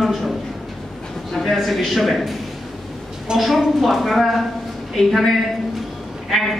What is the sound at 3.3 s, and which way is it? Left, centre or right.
Speech, centre.